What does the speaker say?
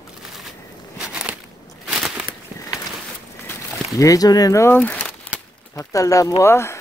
예전에는 박달나무와